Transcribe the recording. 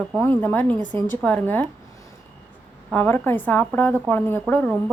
இருக்கும். இந்த மாதிரி நீங்கள் செஞ்சு பாருங்கள். அவரைக்காய் சாப்பிடாத குழந்தைங்க கூட ரொம்ப